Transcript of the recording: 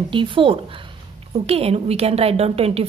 24. Okay, and we can write down 24.